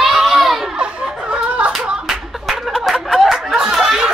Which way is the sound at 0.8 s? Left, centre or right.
Right.